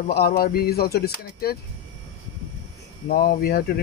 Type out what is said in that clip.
RYB is also disconnected. Now we have to